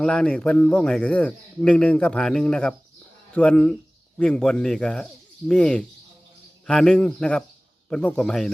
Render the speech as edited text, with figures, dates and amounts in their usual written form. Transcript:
ล่างนี่เพิ่นวงให้ก็คือ11กับ51นะครับ ส่วนวิ่งบนนี่ก็มี51นะครับเพิ่นวงกลมให้